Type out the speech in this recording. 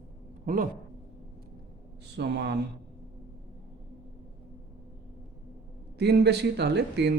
হলো সমান 3 বেশি, তাহলে 3।